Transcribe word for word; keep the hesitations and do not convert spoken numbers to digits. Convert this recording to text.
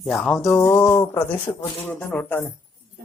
ಯಾವುದೋ ಪ್ರದೇಶಕ್ಕೆ ಬಂದೀನಿ ಅಂತ ನೋಡ್ತಾನೆ.